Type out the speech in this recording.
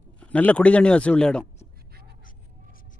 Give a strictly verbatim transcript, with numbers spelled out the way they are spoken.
நல்ல குடி தண்ணி வசதி உள்ள இடம்.